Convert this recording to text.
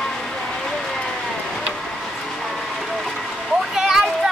Okay, I.